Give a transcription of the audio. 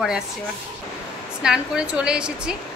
পরে আসছি। এবার স্নান করে চলে এসেছি।